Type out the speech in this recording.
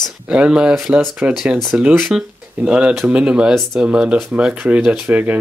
Erlenmeyer flask right here in solution in order to minimize the amount of mercury that we are going